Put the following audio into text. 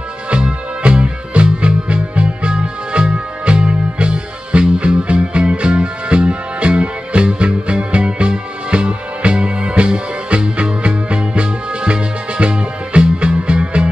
(no speech)